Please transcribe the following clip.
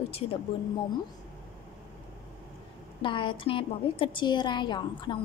គឺជាល្បឿនមុំដែលខ្នាតរបស់វាគិតជារ៉ាយ៉ង់ក្នុង។